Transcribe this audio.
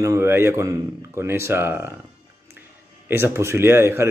No me veía con esas posibilidades de dejar.